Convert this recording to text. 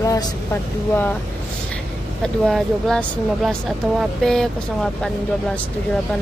42 42 12 15 atau HP 0812 78.